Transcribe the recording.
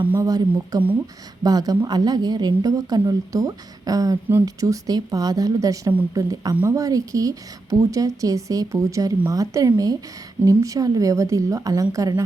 అమ్మవారి ముఖము భాగము, అలాగే రెండవ కన్నులతో నుండి చూస్తే పాదాలు దర్శనం ఉంటుంది. అమ్మవారికి పూజ చేసే పూజారి మాత్రమే నిమిషాల వ్యవధిలో అలంకరణ.